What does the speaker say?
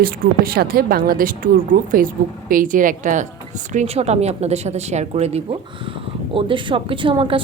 গ্রুপের সাথে Bangladesh tour group Facebook পেজের একটা স্ক্রিনশট আমি আপনাদের সাথে শেয়ার করে দিব। ওদের সব কিছু আমার কাছে।